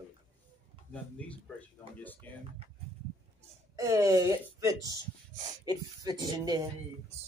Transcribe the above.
Nothing these prices don't get scanned. Hey, it fits. It fits in there.